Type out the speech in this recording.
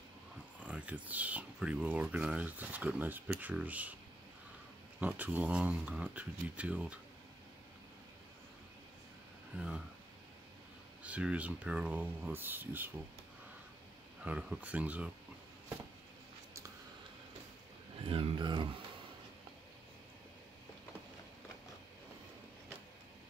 Like, it's pretty well organized. It's got nice pictures. Not too long, not too detailed. Yeah. Series in parallel, that's useful. How to hook things up. And